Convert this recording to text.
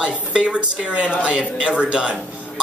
My favorite scare in I have ever done.